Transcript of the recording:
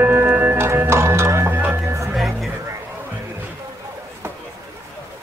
Fucking spank it.